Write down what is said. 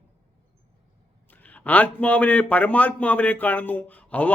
ആത്മാവിനെ, പരമാത്മാവിനെ കാണുന്നു.